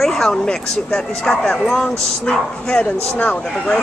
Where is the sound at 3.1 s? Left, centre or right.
Left.